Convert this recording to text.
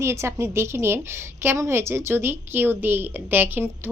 দিয়েছে, আপনি দেখে নিন কেমন হয়েছে। যদি কেউ দেখেন।